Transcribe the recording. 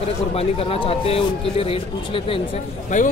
कुर्बानी करना चाहते हैं उनके लिए रेट पूछ लेते हैं इनसे। भाई वो।